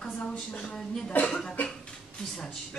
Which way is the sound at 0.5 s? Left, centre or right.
Centre.